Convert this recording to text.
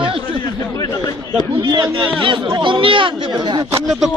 Документы, блядь!